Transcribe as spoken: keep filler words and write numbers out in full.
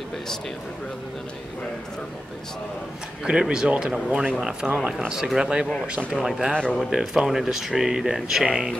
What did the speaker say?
Based standard rather than a thermal-based standard. Could it result in a warning on a phone, like on a cigarette label or something like that? Or would the phone industry then change?